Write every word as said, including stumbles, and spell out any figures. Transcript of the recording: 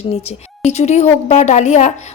নিচে। খিচুড়ি হোক বা ডালিয়া।